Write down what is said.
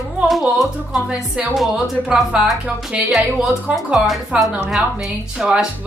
Um ou outro convencer o outro e provar que é ok, e aí o outro concorda e fala: não, realmente, eu acho que